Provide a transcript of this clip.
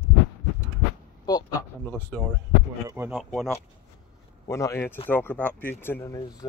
But that's another story. We're not here to talk about Putin and his.